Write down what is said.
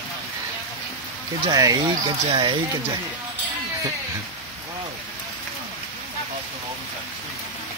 G'day, g'day, g'day.